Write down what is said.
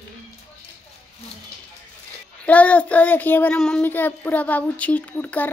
Hello दोस्तों, देखिए मेरा मम्मी का पूरा बाबू छीट पुट कर।